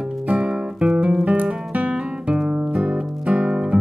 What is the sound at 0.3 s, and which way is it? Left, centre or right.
Music, right.